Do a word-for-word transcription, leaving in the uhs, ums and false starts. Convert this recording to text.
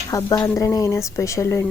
ಹಬ್ಬ ಅಂದ್ರೇ ಏನೇ ಸ್ಪೆಷಲ್ಲು.